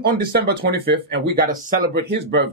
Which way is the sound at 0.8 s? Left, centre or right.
Centre.